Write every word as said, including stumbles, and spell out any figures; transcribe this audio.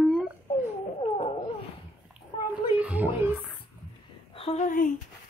Oh, crumbly voice. Hi.